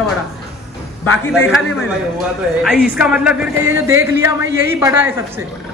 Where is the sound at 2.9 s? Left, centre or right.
Centre.